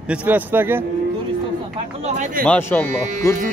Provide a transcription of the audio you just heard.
Necha kilo chiqdi aka? 490. Paqillo haydi. Mashalloh. Ko'rdingizmi?